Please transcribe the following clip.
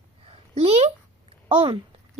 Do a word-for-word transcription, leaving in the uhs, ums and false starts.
Leon.